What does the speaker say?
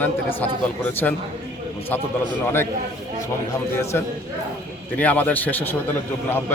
তিনি ছাত্রদল করেছেন, ছাত্র দলের জন্য অনেক শ্রমঘাম দিয়েছেন। তিনি আমাদের স্বেচ্ছাসেবক দলের যুগ্ম আহ্বায়ক।